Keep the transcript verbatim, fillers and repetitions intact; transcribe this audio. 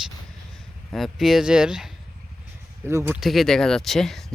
পেঁয়াজের উপর থেকে দেখা যাচ্ছে।